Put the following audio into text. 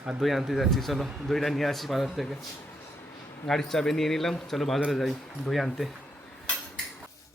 আর দই আনতে যাচ্ছি, চলো দইটা নিয়ে আসি বাজার থেকে। গাড়ির চাবি নিয়ে নিলাম, চলো বাজারে যাই দই আনতে।